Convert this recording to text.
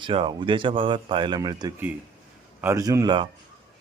उद्याच्या भागात पाहायला मिळतं की अर्जुनला.